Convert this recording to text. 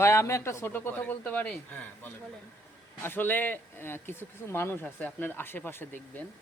ভাই, আমি একটা ছোট কথা বলতে পারি? হ্যাঁ, বলেন। আসলে কিছু কিছু মানুষ আছে আপনার আশেপাশে দেখবেন।